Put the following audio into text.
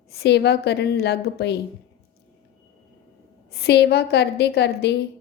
سیوا کرن لگ پئے۔ سیوا کردے کردے۔